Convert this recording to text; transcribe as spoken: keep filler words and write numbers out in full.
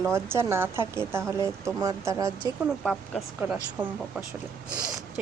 লজ্জা না থাকে তাহলে তোমার দ্বারা যে কোনো পাপ কাজ করা সম্ভব আসলে।